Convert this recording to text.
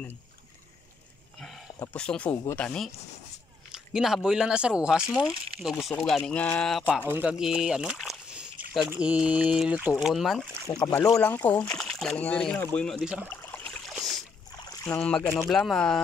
Tapos tong fugo tani. Ginahaboy lang na sa ruhas mo. Do gusto ko gani nga kwaon kag i ano kag ilutuon man kung kabalo lang ko. Dali nga Dili ginahaboy mo di sa. Nang mag ano bla.